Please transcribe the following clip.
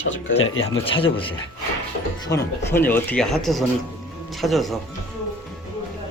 찾을까요? 자, 예, 한번 찾아보세요. 선이 어떻게 하트선을 찾아서.